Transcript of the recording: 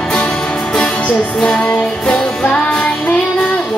Just like the blind man, I